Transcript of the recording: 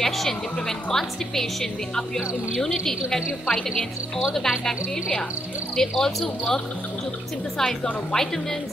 They prevent constipation, they up your immunity to help you fight against all the bad bacteria. They also work to synthesize a lot of vitamins.